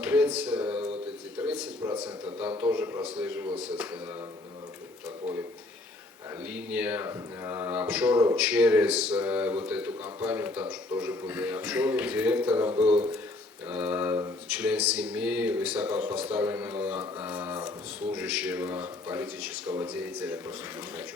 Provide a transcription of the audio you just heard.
Смотреть вот эти 30%, там тоже прослеживался такой линия офшоров через вот эту компанию, там тоже были офшоры. Директором был член семьи высокопоставленного служащего, политического деятеля, просто не хочу.